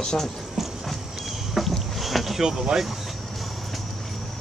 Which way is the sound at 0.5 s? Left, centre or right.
Centre.